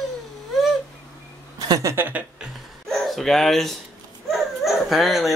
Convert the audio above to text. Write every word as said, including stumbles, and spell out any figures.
So guys, apparently